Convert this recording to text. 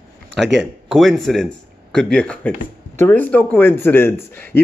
Again, coincidence. Could be a coincidence. There is no coincidence.